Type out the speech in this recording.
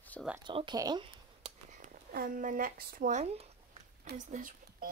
So that's okay. My next one is this.